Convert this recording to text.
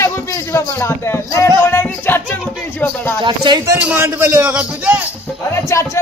को बीच में बढ़ा दे, ले तोड़ेगी चाचा को बीच में बढ़ा दे। चाचा ही तो रिमांड पे लेगा तुझे। अरे चाचा।